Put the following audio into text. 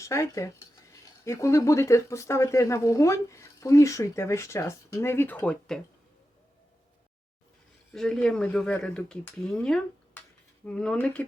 Мішайте. І коли будете поставити на вогонь, помішуйте весь час, не відходьте. Желе ми довели до кипіння. Воно не